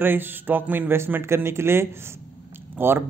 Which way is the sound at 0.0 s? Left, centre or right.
Right.